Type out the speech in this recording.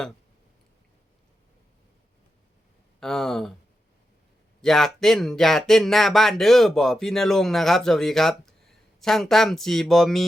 อยากเต้นอย่าเต้นหน้าบ้านเด้อบอกพี่ณรงค์นะครับ สวัสดีครับ ช่างตั้มสีบอมี